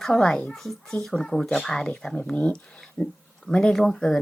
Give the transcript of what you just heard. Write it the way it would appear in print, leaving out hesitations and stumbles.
เท่าไหร่ที่คุณครูจะพาเด็กทำแบบนี้ ไม่ได้ล่วงเกิน